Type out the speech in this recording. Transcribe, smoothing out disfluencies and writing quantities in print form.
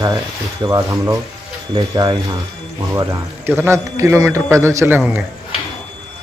है। उसके बाद हम लोग लेके आए यहाँ महुआडांड़। कितना किलोमीटर पैदल चले होंगे?